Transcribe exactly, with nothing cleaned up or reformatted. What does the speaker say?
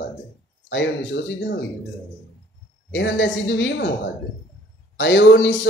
අයෝනිසෝ සිදු නොවීම. එහෙනම් දැන් සිදුවීම මොකද්ද? අයෝනිසෝ.